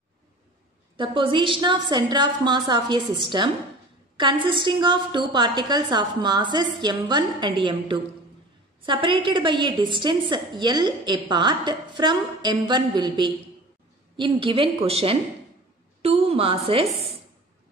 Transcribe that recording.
The position of center of mass of a system consisting of two particles of masses m1 and m2 separated by a distance L apart from m1 will be. In given question, two masses.